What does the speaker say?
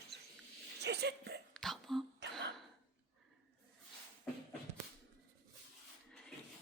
Ses etme. Tamam.